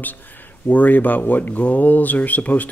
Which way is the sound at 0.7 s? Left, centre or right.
Left.